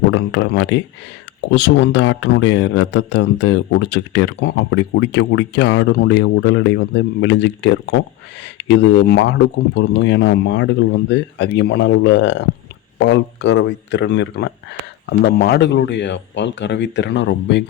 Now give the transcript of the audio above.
போடுன்ற மாதிரி கொசு வந்து ஆட்டினுடைய ரத்தத்தை வந்து குடிச்சிக்கிட்டே இருக்கும். அப்படி குடிக்க குடிக்க ஆடினுடைய உடல் எடை வந்து மெலிஞ்சிக்கிட்டே இருக்கும். இது மாடுக்கும் பொருந்தும். ஏன்னா மாடுகள் வந்து அதிகமான அளவில் பால் கறவை திறன் இருக்குன்னா அந்த மாடுகளுடைய பால் கறவை திறனை ரொம்ப.